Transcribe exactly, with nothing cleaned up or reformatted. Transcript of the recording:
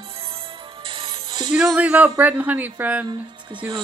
Because you don't leave out bread and honey, friend. It's because you don't.